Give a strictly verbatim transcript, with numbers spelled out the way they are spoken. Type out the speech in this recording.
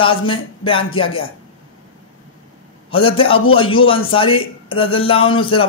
में बयान किया गया है। हज़रत अबू अय्यूब अंसारी रज़ियल्लाहु अन्हु से।